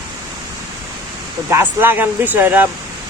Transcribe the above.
তো গাছ লাগান বিষয়টা।